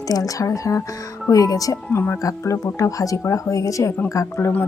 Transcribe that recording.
তেল ছাড়া ছাড়া হয়ে গেছে। আমার কাঁকরোলের পুরটা ভাজি করা হয়ে গেছে। এখন কাঁকরোলের মধ্যে।